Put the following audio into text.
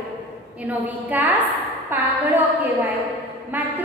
એનો વિકાસ પાંગળો કહેવાય. માત્ર.